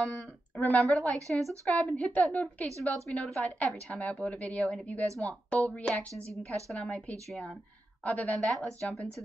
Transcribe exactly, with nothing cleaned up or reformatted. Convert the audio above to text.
Um, remember to like, share, and subscribe, and hit that notification bell to be notified every time I upload a video. And if you guys want full reactions, you can catch that on my Patreon. Other than that, let's jump into